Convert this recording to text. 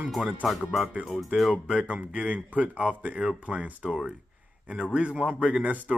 I'm going to talk about the Odell Beckham getting put off the airplane story. And the reason why I'm bringing that story